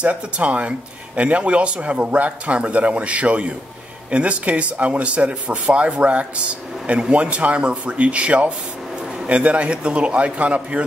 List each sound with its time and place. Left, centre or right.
0.0 s a man's voice: right